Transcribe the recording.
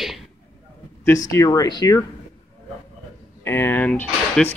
This gear right here and this